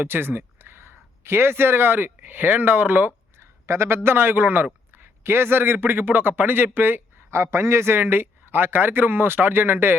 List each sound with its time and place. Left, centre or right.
0.0 s speech: right
3.3 s a man's voice: right
7.3 s speech: right